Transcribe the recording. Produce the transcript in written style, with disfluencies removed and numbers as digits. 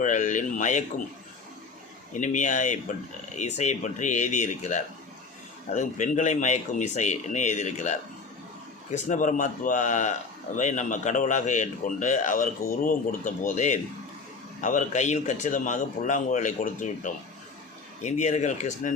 புல்லாங்குழலின் மயக்கும் இனிமையாய் இசையை பற்றி எழுதியிருக்கிறார். அதுவும் பெண்களை மயக்கும் இசைன்னு எழுதியிருக்கிறார். கிருஷ்ண பரமாத்மாவை நம்ம கடவுளாக ஏற்றுக்கொண்டு அவருக்கு உருவம் கொடுத்த போதே அவர் கையில் கச்சிதமாக புல்லாங்குழலை கொடுத்து விட்டோம். இந்தியர்கள் கிருஷ்ணன்.